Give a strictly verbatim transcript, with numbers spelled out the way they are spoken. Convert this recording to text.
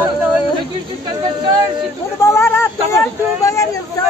Tudo bom barato, مگر.